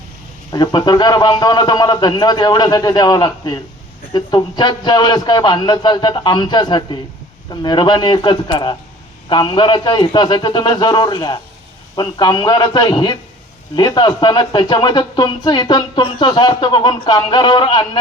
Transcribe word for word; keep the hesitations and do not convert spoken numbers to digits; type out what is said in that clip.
म्हणजे पत्रकार बांधवांना तुम्हाला धन्यवाद एवढ्यासाठी द्यावं लागतील की तुमच्याच ज्या वेळेस काही भांडणं चालतात आमच्यासाठी, तर मेहरबानी एकच करा, कामगाराच्या हितासाठी तुम्ही जरूर लिहा, पण कामगाराचं हित लिहित असताना त्याच्यामध्ये तुमचं हित आणि तुमचा स्वार्थ बघून कामगारावर अन्याय.